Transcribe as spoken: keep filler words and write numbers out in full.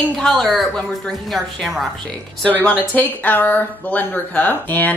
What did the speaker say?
In color when we're drinking our Shamrock Shake. So we wanna take our blender cup and